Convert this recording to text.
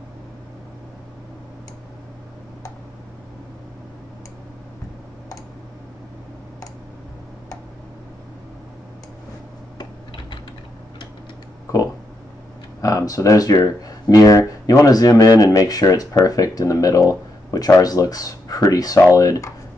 Cool. So there's your mirror. You want to zoom in and make sure it's perfect in the middle, which ours looks pretty solid.